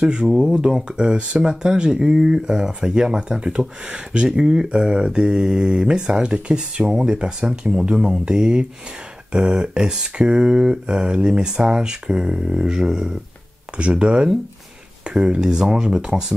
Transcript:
Ce jour, donc ce matin j'ai eu, enfin hier matin plutôt, j'ai eu des messages, des questions, des personnes qui m'ont demandé est-ce que les messages que je donne, que les anges me transmettent,